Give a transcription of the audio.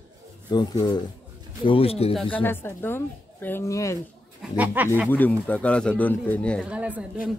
Donc Feu Rouge Télévision. Ça donne Peniel. Les goûts de Mutakala, ça donne Peniel. Mutakala, ça donne.